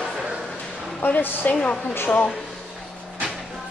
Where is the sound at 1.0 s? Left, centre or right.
Left.